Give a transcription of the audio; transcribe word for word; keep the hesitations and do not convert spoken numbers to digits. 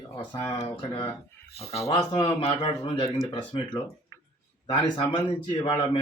ఒక ఒక అవాస్తవం మాట్లాడటం జరిగింది ప్రెస్ మీట్లో. దానికి సంబంధించి ఇవాళ.